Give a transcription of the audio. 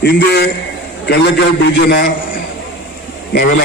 ಹಿಂದೆ ಕಡಲೆಕಾಯಿ ಬೀಜನ ನಾವೆಲ್ಲ.